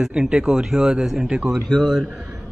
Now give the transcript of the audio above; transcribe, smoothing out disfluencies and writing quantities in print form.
There's intake over here, there's intake over here.